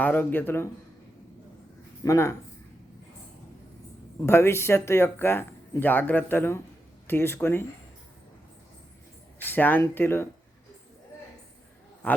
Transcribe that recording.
ఆరోగ్యతలు, మన భవిష్యత్తు యొక్క జాగ్రత్తలు తీసుకొని శాంతిలు.